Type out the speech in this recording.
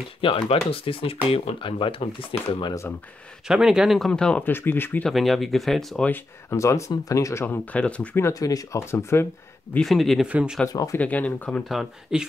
Ja, ein weiteres Disney-Spiel und einen weiteren Disney-Film meiner Sammlung. Schreibt mir gerne in den Kommentaren, ob ihr das Spiel gespielt habt. Wenn ja, wie gefällt es euch? Ansonsten verlinke ich euch auch einen Trailer zum Spiel natürlich, auch zum Film. Wie findet ihr den Film? Schreibt es mir auch wieder gerne in den Kommentaren. Ich